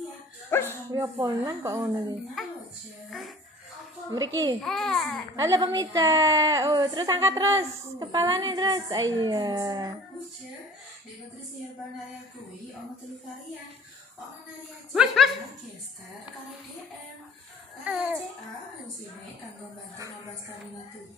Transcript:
Ya ponan kok ngono iki. Mriki. Halo pemirsa. Oh, terus angkat terus kepalanya terus. Iya. Di nutrisi herbal Naria kuwi ono telu varian. Ono Naria CA, Gester, karo DM. Naria CA fungsine kanggo bantu nambah stamina tubuh.